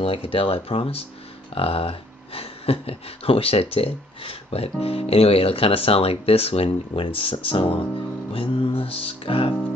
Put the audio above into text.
Like Adele, I promise. I wish I did. But anyway, it'll kind of sound like this when it's sung along. When the sky.